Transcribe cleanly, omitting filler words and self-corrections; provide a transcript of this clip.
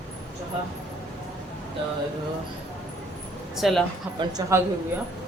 चहा. तर चला, आपण चहा घेऊया.